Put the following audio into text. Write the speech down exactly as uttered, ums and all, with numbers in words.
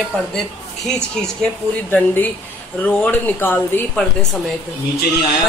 पर्दे खींच खींच के पूरी डंडी रोड निकाल दी पर्दे समेत। नीचे नहीं आया।